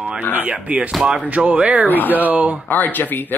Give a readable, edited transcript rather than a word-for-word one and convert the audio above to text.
On, get that PS5 controller. There we go. All right, Jeffy.